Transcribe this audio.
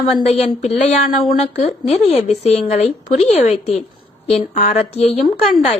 வந்த என் பிள்ளையான உனக்கு நிறைய விஷயங்களை புரிய வைத்தேன். என் ஆரத்தியையும் கண்டாய்.